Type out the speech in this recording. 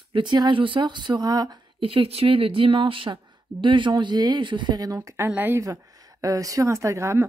Le tirage au sort sera effectué le dimanche 2 janvier. Je ferai donc un live sur Instagram.